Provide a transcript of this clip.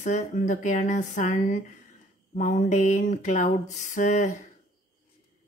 എന്തൊക്കെയാണ്? Sun, mountain, clouds.